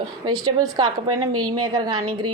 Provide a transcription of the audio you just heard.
Vegetables కాకపోయినా meal maker కానీ green.